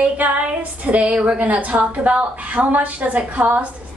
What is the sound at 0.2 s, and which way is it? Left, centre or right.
A woman's voice, right.